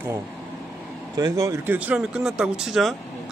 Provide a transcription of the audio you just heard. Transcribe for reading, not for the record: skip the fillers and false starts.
자, 해서 이렇게 실험이 끝났다고 치자.